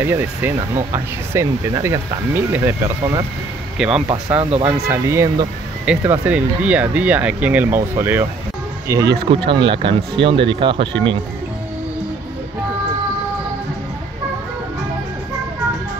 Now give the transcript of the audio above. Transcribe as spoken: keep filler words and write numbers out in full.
Había decenas, no, hay centenares y hasta miles de personas que van pasando, van saliendo. Este va a ser el día a día aquí en el mausoleo. Y ahí escuchan la canción dedicada a Ho Chi Minh.